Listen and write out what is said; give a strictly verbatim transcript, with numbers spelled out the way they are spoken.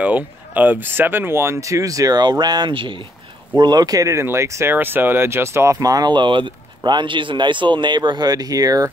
Of seven one two zero Rangi. We're located in Lake Sarasota, just off Mauna Loa. Rangi's a nice little neighborhood here.